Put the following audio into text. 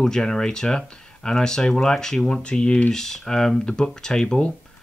Generator and I say, well, I actually want to use the book table.